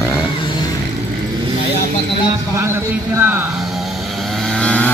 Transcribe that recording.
May apat na laps pa ang natitira.